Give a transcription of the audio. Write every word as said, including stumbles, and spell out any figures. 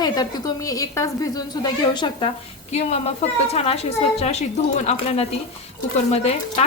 तर ती तुम्ही एक तास भिजवून सुद्धा घेऊ शकता किंवा मग फक्त छान अशी स्वच्छ अशी धुवून आपल्याला ती कुकरमध्ये टाक.